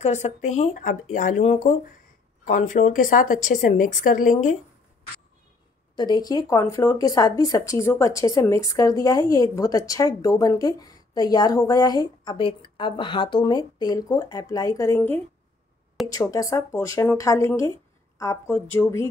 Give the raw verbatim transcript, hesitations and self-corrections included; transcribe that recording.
कर सकते हैं। अब आलूओं को कॉर्नफ्लोर के साथ अच्छे से मिक्स कर लेंगे। तो देखिए कॉर्नफ्लोर के साथ भी सब चीज़ों को अच्छे से मिक्स कर दिया है। ये एक बहुत अच्छा डो बनके तैयार हो गया है। अब एक अब हाथों में तेल को अप्लाई करेंगे। एक छोटा सा पोर्शन उठा लेंगे। आपको जो भी।